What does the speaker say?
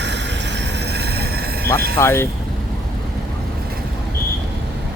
วัดไทย